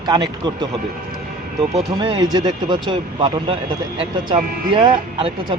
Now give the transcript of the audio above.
Connect করতে হবে। তো প্রথমে এই যে দেখতে পাচ্ছ বাটনটা, এটাতে একটা চাপ দিয়ে আরেকটা চাপ।